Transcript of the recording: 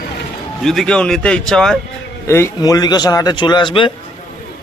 যদি কেউ নিতে ইচ্ছা হয় এই মল্লিকাসন হাটে চলে আসবে।